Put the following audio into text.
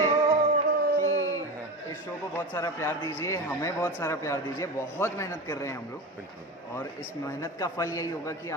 कि इस शो को बहुत सारा प्यार दीजिए, हमें बहुत सारा प्यार दीजिए। बहुत मेहनत कर रहे हैं हम लोग और इस मेहनत का फल यही होगा कि।